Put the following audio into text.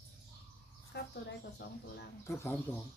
กับตัวใดก็สองตัวล่าง กับ32